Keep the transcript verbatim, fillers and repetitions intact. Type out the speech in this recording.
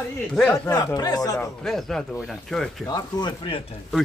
Prezadovoljan, prezadovoljan čovječe. Tako je, prijatelj.